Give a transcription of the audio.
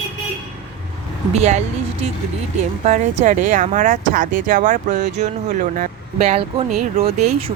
42 degree টেম্পারেচারে আমার আর ছাদে যাওয়ার প্রয়োজন হলো না, ব্যালকনির রোদেই।